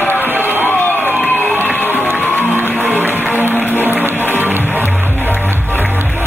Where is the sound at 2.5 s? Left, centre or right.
Right.